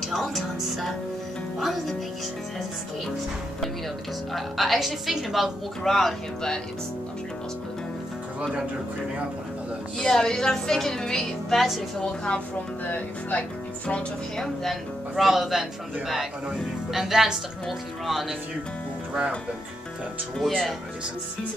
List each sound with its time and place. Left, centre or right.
0.1 s music: centre
1.6 s speech: centre
4.3 s speech: centre
9.9 s a woman's voice: centre
12.8 s speech: left
14.3 s speech: centre
16.9 s a woman's voice: centre
20.3 s speech: centre